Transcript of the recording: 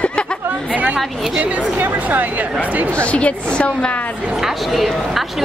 And we're having issues. Kim is camera shy yet her stage presence. She gets so mad. Ashley.